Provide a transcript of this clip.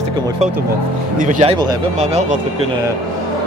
Hartstikke mooi fotomoment. Niet wat jij wil hebben, maar wel wat we kunnen.